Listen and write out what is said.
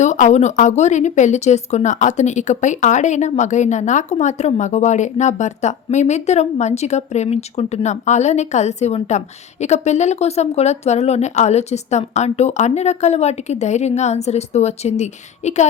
అవును, అఘోరిని పెళ్లి చేసుకున్న అతను ఇకపై ఆడైనా మగైనా నాకు మాత్రం మగవాడే, నా భర్త. మేమిద్దరం మంచిగా ప్రేమించుకుంటున్నాం, అలానే కలిసి ఉంటాం. ఇక పిల్లల కోసం కూడా త్వరలోనే ఆలోచిస్తాం అంటూ అన్ని రకాల వాటికి ధైర్యంగా ఆన్సరిస్తూ వచ్చింది. ఇక.